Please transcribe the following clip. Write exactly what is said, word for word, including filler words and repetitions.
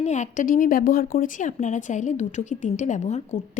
একটা ডিমই ব্যবহার করেছি, আপনারা চাইলে দুটো কি তিনটে ব্যবহার করতে।